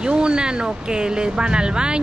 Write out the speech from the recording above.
Desayunan o que les van al baño.